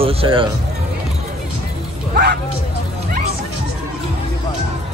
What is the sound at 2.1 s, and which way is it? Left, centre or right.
Speech, right.